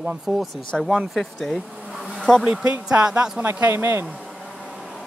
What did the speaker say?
140, so 150. Probably peaked at, that's when I came in.